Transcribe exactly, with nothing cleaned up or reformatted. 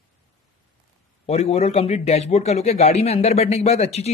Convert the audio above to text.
और overall complete dashboard का look है। गाड़ी में अंदर बैठने के बाद अच्छी चीज।